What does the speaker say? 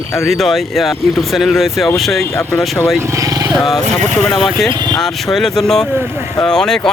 হৃদয় YouTube channel রয়েছে, অবশ্যই আপনারা সবাই সাপোর্ট করবেন আমাকে। আর সোহেলের জন্য অনেক।